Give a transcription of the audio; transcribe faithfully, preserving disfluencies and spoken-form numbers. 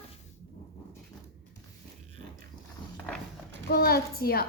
Колекція.